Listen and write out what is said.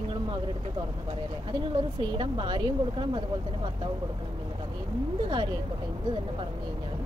അവരുടെ അടുത്ത് തുറന്ന് പറയല്ലേ. അതിനുള്ളൊരു ഫ്രീഡം ഭാര്യയും കൊടുക്കണം, അതുപോലെ തന്നെ ഭർത്താവും കൊടുക്കണം എന്നുള്ളത്. എന്ത് കാര്യമായിക്കോട്ടെ, എന്ത് തന്നെ പറഞ്ഞു കഴിഞ്ഞാലും.